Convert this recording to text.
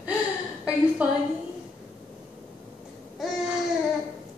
Are you funny?